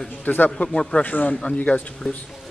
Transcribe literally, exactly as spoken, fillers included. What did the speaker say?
Does that put more pressure on, on you guys to produce?